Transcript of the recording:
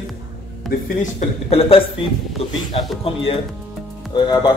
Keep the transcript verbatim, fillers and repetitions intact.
The finished, the pelletized feed to be and to come here uh, about.